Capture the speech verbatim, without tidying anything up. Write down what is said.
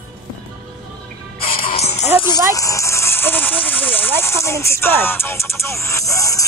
I hope you liked and enjoyed this video. Like, comment, and subscribe.